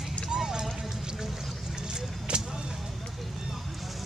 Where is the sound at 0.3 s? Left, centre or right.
Centre.